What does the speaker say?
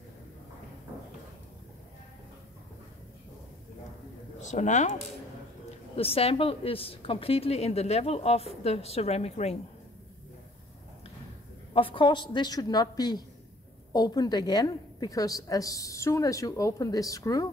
So now the sample is completely in the level of the ceramic ring. Of course, this should not be opened again, because as soon as you open this screw,